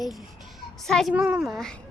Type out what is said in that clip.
Saçmalama.